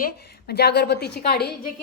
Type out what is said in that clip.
म्हणजे अगरबत्तीची काडी जे की.